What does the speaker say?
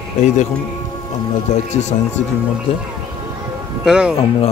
এই দেখুন, আমরা যাচ্ছি সায়েন্স সিটির মধ্যে। আমরা।